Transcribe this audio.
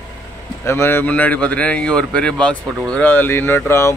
அதே மாதிரி முன்னாடி பார்த்தீங்கன்னா இங்கே ஒரு பெரிய பாக்ஸ் போட்டு கொடுக்குறோம். அதில் இன்வெர்டர்.